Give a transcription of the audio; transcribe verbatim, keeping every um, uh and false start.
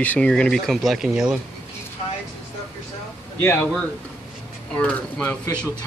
Soon you're gonna become black and yellow. You keep hides and stuff yourself? Yeah, we're, or my official